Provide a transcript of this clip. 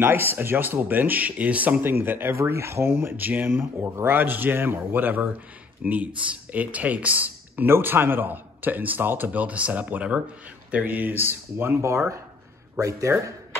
Nice adjustable bench is something that every home gym or garage gym or whatever needs. It takes no time at all to install, to build, to set up, whatever. There is one bar right there.